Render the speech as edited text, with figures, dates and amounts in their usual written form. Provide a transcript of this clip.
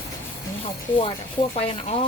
อันนี้เฮาคั่ว คั่วไฟอ่